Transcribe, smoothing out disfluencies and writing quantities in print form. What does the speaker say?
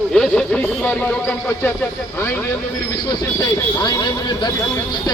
యేసుక్రీస్తు వారి లోకానికి వచ్చారు. ఆయన యందు మీరు విశ్వసిస్తే, ఆయన యందు మీరు నమ్మిక ఉంచితే.